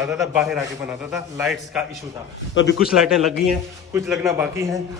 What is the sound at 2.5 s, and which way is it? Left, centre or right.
Speech, left.